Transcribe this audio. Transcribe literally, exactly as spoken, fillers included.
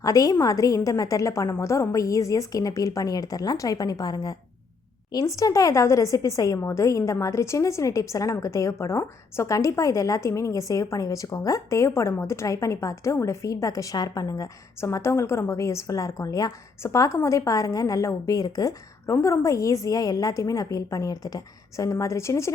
அதே மாதிரி இந்த மெத்தடில் பண்ணும்போது ரொம்ப ஈஸியாக ஸ்கின்னை பீல் பண்ணி எடுத்துடலாம். ட்ரை பண்ணி பாருங்கள். இன்ஸ்டண்ட்டாக ஏதாவது ரெசிபி செய்யும் போது இந்த மாதிரி சின்ன சின்ன டிப்ஸ் எல்லாம் நமக்கு தேவைப்படும். ஸோ கண்டிப்பாக இது எல்லாத்தையுமே நீங்கள் சேவ் பண்ணி வச்சுக்கோங்க. தேவைப்படும் போது ட்ரை பண்ணி பார்த்துட்டு உங்களோட ஃபீட்பேக்கை ஷேர் பண்ணுங்கள். ஸோ மற்றவங்களுக்கும் ரொம்பவே யூஸ்ஃபுல்லாக இருக்கும் இல்லையா? ஸோ பார்க்கும் போதே பாருங்கள், நல்ல உப்பி இருக்குது. ரொம்ப ரொம்ப ஈஸியாக எல்லாத்தையுமே நான் பீல் பண்ணி எடுத்துட்டேன். ஸோ இந்த மாதிரி சின்ன சின்ன